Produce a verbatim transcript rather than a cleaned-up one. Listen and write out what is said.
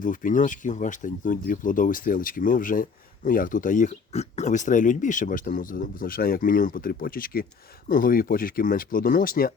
Двох пеньочків, бачите, йдуть дві плодові стрілочки. Ми вже, ну як тут, а їх вистрелюють більше, бачите, ми залишаємо як мінімум по три почечки. Ну, углові почечки менш плодоносні.